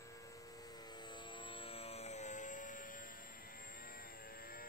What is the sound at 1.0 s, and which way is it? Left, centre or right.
Vehicle, centre.